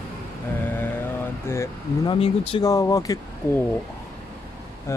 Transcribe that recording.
で、南口側は結構、